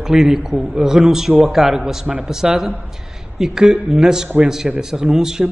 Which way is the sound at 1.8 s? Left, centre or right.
Centre.